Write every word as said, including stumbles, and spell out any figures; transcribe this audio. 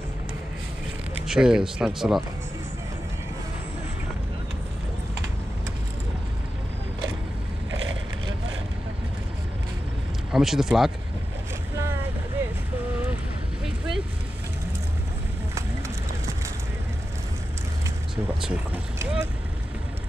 Cheers, thanks a lot. How much is the flag? The flag, I think it's for three quid. So we've got two quid.